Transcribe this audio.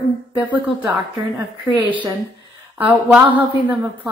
Biblical doctrine of creation while helping them apply.